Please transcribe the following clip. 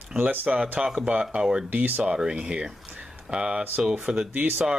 Let's talk about our desoldering here. So for the desoldering,